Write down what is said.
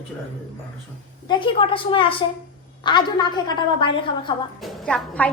চলে আসবে 12টার সময়। দেখি কটার সময় আসে। আজও না খেয়ে কাটাবা, বাইরের খাবার খাবা। যাক।